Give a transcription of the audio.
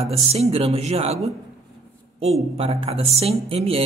Cada 100 gramas de água ou para cada 100 ml.